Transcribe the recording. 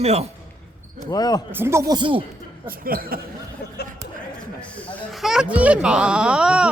명. 좋아요. 중도 보수. 하지 마.